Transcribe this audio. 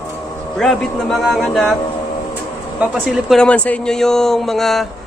Rabbit na manganganak. Papasilip ko naman sa inyo yung mga